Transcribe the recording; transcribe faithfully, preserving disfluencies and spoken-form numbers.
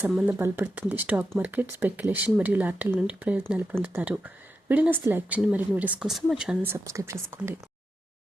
సంబంధం బలపడుతుంది. Stock market, speculation మరియు లాటరీల నుండి ప్రయోజనాలు పొందుతారు. వీడియో నచ్చితే లైక్ చేయండి. మరిన్ని వీడియోస్ కోసం మా ఛానల్ సబ్స్క్రైబ్ చేసుకోండి.